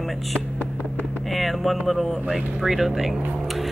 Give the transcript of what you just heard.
And one little like burrito thing.